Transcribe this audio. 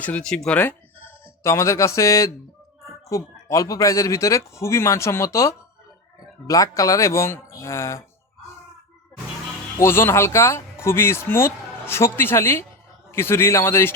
শুধু ছিপ ঘরে। তো আমাদের কাছে খুব অল্প প্রাইসের ভিতরে খুবই মানসম্মত ব্ল্যাক কালার এবং ওজন হালকা, খুবই স্মুথ, শক্তিশালী কিছু রিল আমাদের।